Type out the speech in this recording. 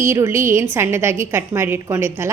ಈರುಳ್ಳಿ ಏನು ಸಣ್ಣದಾಗಿ ಕಟ್ ಮಾಡಿ ಇಟ್ಕೊಂಡಿದ್ನಲ್ಲ.